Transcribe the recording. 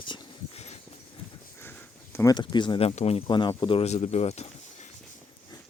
То ми так пізно йдемо, тому нікого нема по дорозі до бювету.